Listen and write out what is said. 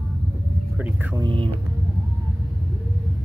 Pretty clean.